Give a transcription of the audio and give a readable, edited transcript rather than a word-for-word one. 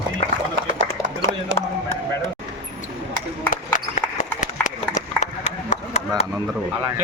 మనకి ఇందులో ఏదో మనం మెడల్. ఆనందరావు.